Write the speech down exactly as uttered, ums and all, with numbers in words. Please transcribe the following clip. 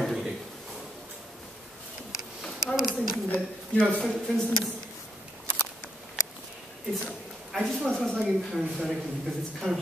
Reading. I was thinking that, you know, for, for instance, it's, I just want to throw something in parenthetically because it's kind of